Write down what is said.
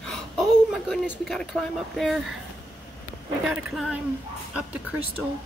Oh my goodness, we got to climb up there. We got to climb up the crystal.